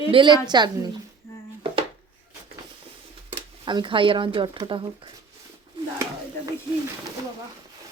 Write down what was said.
বেলের চাটনি। হ্যাঁ। আমি খাই আর আমার জ্বরটা হোক। দাঁড়াও, এটা দেখি। ও বাবা।